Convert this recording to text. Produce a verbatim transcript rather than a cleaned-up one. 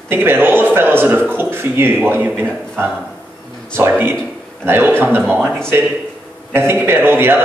Think about all the fellas that have cooked for you while you've been at the farm. So I did, and they all come to mind. He said, now think about all the other